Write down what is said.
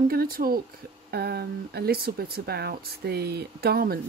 I'm going to talk a little bit about the garment